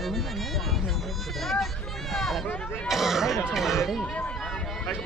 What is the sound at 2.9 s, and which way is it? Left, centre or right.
Speech, centre.